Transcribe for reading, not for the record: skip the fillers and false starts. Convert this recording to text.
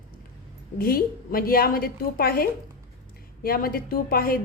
घी म्हणजे यामध्ये तूप आहे,